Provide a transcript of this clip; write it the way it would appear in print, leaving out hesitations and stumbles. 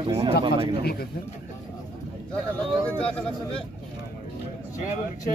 Dongama.